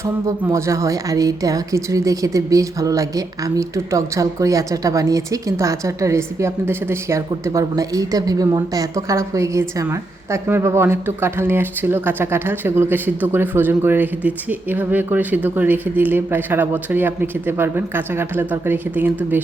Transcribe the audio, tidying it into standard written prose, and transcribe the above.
অসম্ভব মজা হয়। আর এটা খিচুড়ি দিয়ে খেতে বেশ ভালো লাগে। আমি একটু টক ঝাল করে আচারটা বানিয়েছি, কিন্তু আচারটার রেসিপি আপনাদের সাথে শেয়ার করতে পারবো না, এইটা ভেবে মনটা এত খারাপ হয়ে গিয়েছে আমার। তাকরিমের বাবা অনেকটুকু কাঁঠাল নিয়ে আসছিল, কাঁচা কাঁঠাল, সেগুলোকে সিদ্ধ করে ফ্রোজেন করে রেখে দিচ্ছি। এভাবে করে সিদ্ধ করে রেখে দিলে প্রায় সারা বছরই আপনি খেতে পারবেন। কাঁচা কাঁঠালের তরকারি খেতে কিন্তু বেশ।